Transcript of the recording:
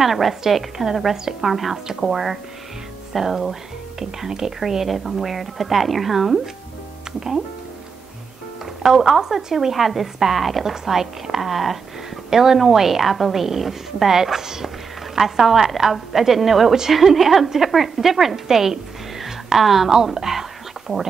Kind of rustic, kind of the rustic farmhouse decor. So you can kind of get creative on where to put that in your home. Okay. Oh, also too, we have this bag. It looks like Illinois, I believe, but I saw it. I didn't know it would have different states. Oh, like $4.